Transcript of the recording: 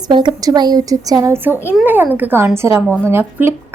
Welcome to my YouTube channel. So ഇന്ന് ഞാൻ നിങ്ങൾക്ക് കാണിച്ചു തരാൻ പോകുന്നു, ഞാൻ.